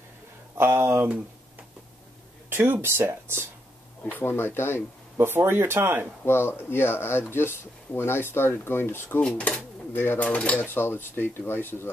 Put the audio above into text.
Tube sets. Before my time. Before your time. Well, yeah, when I started going to school, they had already had solid-state devices.